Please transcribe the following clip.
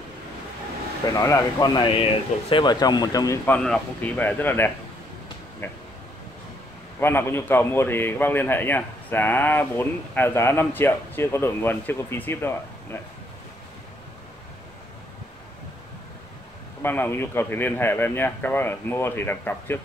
Phải nói là cái con này thuộc xếp vào trong một trong những con lọc không khí về rất là đẹp. Các bác nào có nhu cầu mua thì các bác liên hệ nhá. Giá 5 triệu, chưa có đổi nguồn, chưa có phí ship đâu ạ. Đấy. Các bác nào có nhu cầu thì liên hệ với em nhé. Các bác mua thì đặt cọc trước.